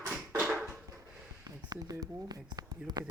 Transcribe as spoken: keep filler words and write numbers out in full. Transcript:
x제곱 x 이렇게.